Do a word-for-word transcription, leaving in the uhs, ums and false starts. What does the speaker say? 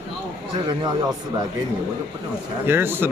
这个你要要四百给你，我就不挣钱。也是四。